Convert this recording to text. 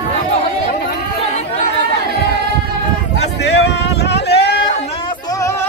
सेवालाले।